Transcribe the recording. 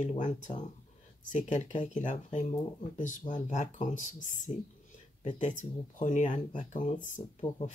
Lointain. C'est quelqu'un qui a vraiment besoin de vacances aussi. Peut-être vous prenez une vacances pour.